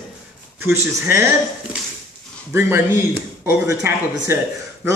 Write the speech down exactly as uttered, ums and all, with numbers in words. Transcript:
Push his head, bring my knee over the top of his head.